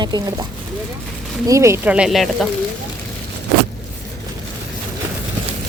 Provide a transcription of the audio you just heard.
ഇങ്ങോട്ടാ. നീ വെയിറ്റുള്ള എല്ലാം എടുത്തോ.